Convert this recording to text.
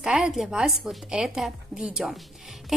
Для вас вот это видео.